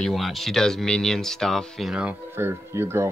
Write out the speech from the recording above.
You want. She does Minion stuff, you know, for your girlfriend.